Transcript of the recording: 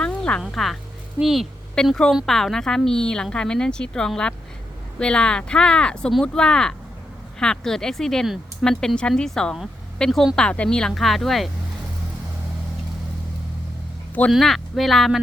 งหลังค่ะ นี่เป็นโครงเปล่านะคะ มีหลังคาเมทัลชีตรองรับ เวลาถ้าสมมุติว่า หากเกิดอุบัติเหตุมันเป็นชั้นที่สองเป็นโครงเปล่าแต่มีหลังคาด้วย ฝนน่ะเวลามัน